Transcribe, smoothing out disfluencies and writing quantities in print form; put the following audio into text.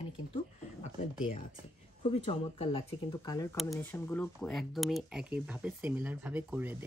কিন্তু আপনার দেয়া আছে। খুবই চমৎকার লাগছে কিন্তু কালার কম্বিনেশনগুলো একদমই একইভাবে সিমিলারভাবে করে দেয়া।